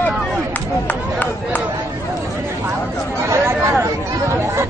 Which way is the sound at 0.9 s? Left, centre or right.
Centre.